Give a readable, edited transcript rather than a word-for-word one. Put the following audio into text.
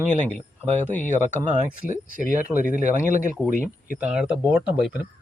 ഇറങ്ങിയില്ലെങ്കിൽ, അതായത് ഈ ഇറക്കുന്ന ആക്സിൽ ശരിയായിട്ടുള്ള രീതിയിൽ ഇറങ്ങിയില്ലെങ്കിൽ കൂടിയും ഈ താഴത്തെ ബോട്ടം പൈപ്പിനും